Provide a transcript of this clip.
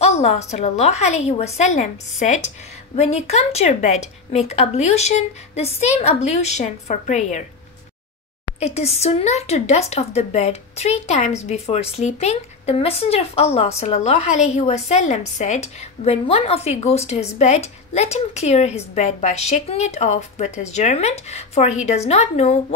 Allah sallallahu alaihi wasallam said, "When you come to your bed, make ablution, the same ablution for prayer." It is sunnah to dust off the bed 3 times before sleeping. The Messenger of Allah sallallahu alaihi wasallam said, "When one of you goes to his bed, let him clear his bed by shaking it off with his garment, for he does not know